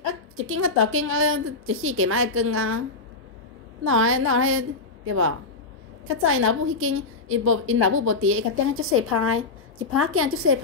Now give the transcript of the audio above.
啊，一间较大间啊，一四间嘛爱光啊，哪有彼对无？较早𪜶老母彼间，伊无𪜶老母无伫，伊共点足细拍的，一拍囝足细。